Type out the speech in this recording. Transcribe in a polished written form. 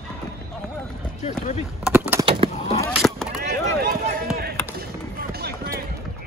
Cheers, baby.